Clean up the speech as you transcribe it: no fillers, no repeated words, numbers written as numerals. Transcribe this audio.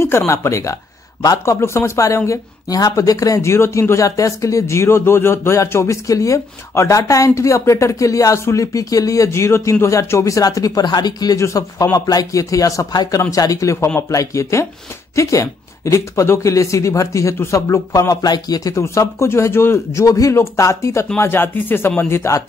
करना पड़ेगा। बात को आप लोग समझ पा रहे होंगे। यहाँ पर देख रहे हैं 03/2023 के लिए, 02/2024 के लिए और data entry operator के लिए, आशुलिपि के लिए 03/2024 रात्रि प्रहारी के लिए जो सब फॉर्म अप्लाई किए थे या सफाई कर्मचारी के लिए फॉर्म अप्लाई किए थे, ठीक है, रिक्त पदों के लिए सीधी भर्ती हेतु सब लोग फॉर्म अप्लाई किए थे, तो सबको जो है जो भी लोग ताती तत्मा जाति से संबंधित आते।